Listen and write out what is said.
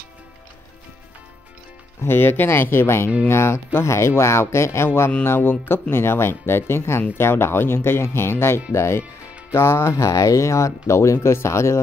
Thì cái này thì bạn có thể vào cái F1 World Cup này nè bạn, để tiến hành trao đổi những cái gian hàng đây để có thể đủ điểm cơ sở để.